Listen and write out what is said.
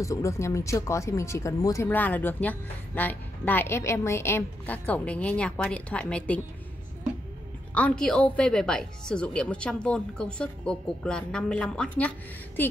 Sử dụng được, nhà mình chưa có thì mình chỉ cần mua thêm loa là được nhá. Đấy, đài FM AM, các cổng để nghe nhạc qua điện thoại, máy tính. Onkyo V77 sử dụng điện 100V, công suất của cục là 55W nhá. Thì